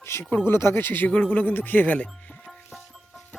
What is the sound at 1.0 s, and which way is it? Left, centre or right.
Speech, left.